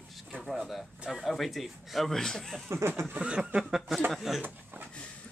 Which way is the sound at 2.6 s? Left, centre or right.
Right.